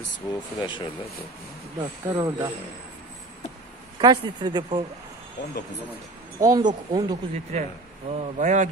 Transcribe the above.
Bu flaşörle. Dörtler orada. Kaç litre depo? 19 litre. 19 litre. Evet. Aa, bayağı.